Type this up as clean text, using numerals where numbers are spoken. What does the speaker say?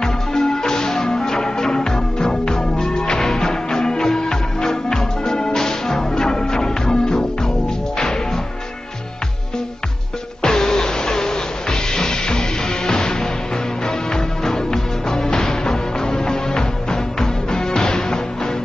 (no speech)